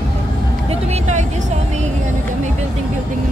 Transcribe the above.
Dito tumingin tayo dyan sa may, ano dyan, may building-building.